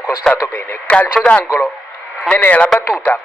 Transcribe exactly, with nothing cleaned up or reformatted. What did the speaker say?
Costato bene. Calcio d'angolo, Nenè alla battuta.